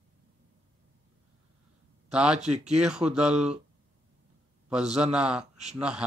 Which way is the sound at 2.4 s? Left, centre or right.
Centre.